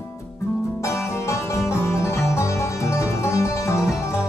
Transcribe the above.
(no speech)